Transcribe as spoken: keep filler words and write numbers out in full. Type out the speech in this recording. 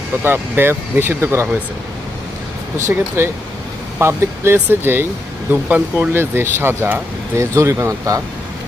তথা ভেপ নিষিদ্ধ করা হয়েছে। তো সেক্ষেত্রে পাবলিক প্লেসে যেই ধূমপান করলে যে সাজা, যে জরিমানাটা।